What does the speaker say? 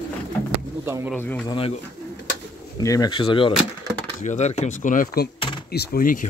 Buta mam rozwiązanego. Nie wiem, jak się zabiorę. Z wiaderkiem, z konewką i spojnikiem.